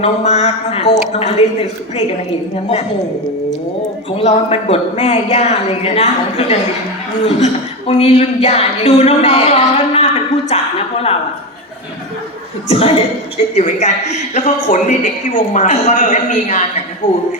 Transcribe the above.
น้องมาร์คน้องโกะน้องอลิสเป็นพระเอกกับนางเอกทั้งนั้น โอ้โห ของเรามันบทแม่ย่าอะไรเงี้ย นะ ของพี่ดัง พวกนี้รุ่นย่านี่ ดูน้องๆร้องแล้วหน้าเป็นผู้จัดนะพวกเราอะ ใช่คิดอยู่เหมือนกัน แล้วก็ขนให้เด็กที่วงมาเพราะว่ามันมีงานหนังครู